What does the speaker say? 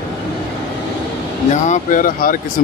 यहाँ पर हर किस्म।